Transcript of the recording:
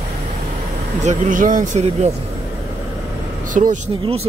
Загружаемся, ребята. Срочный груз.